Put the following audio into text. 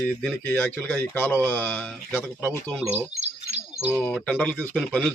దీనికి యాక్చువల్గా ఈ కాలువ గత ప్రభుత్వంలో టెండర్లు తీసుకుని పనులు.